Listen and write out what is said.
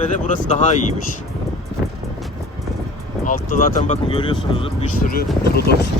De burası daha iyiymiş. Altta zaten bakın görüyorsunuzdur bir sürü tur otobüsü.